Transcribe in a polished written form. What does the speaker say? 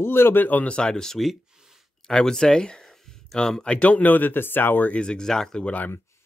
A little bit on the side of sweet, I would say. I don't know that the sour is exactly what I'm